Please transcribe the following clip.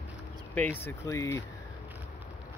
It's basically